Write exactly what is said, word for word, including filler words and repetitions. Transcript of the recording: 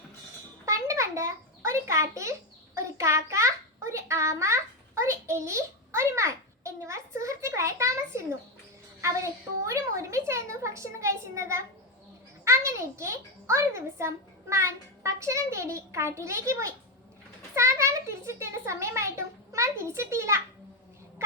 പണ്ട് പണ്ട് ഒരു കാട്ടിൽ ഒരു കാക്ക, ഒരു ആമ, ഒരു എലി, ഒരു മാൻ എന്നിവർ സുഹൃത്തുക്കളായി താമസിച്ചിരുന്നു. അവരെപ്പോഴും ഒരുമിച്ചായിരുന്നു ഭക്ഷണം കഴിച്ചിരുന്നത്. അങ്ങനെയൊക്കെ ഒരു ദിവസം മാൻ ഭക്ഷണം തേടി കാട്ടിലേക്ക് പോയി. സാധാരണ തിരിച്ചെത്തേണ്ട സമയമായിട്ടും മാൻ തിരിച്ചെത്തിയില്ല.